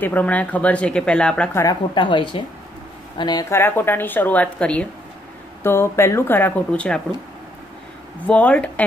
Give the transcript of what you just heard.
તે પ્રમાણે ખબર છે કે પહેલાં આપણા ખરા ખોટા હોય છે અને ખરા ખોટાની શરૂઆત કરીએ તો પહેલું ખરા ખોટું છે આપણું, વોલ્ટ.